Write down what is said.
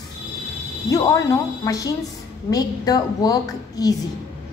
You all know machines make the work easy.